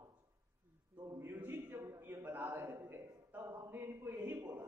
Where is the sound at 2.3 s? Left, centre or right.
Right.